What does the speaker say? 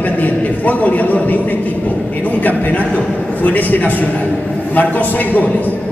Independiente fue goleador de un equipo en un campeonato fue en ese Nacional. Marcó 6 goles.